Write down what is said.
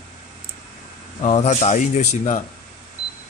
然后它打印就行了。